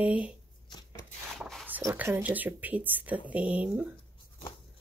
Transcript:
So it kind of just repeats the theme.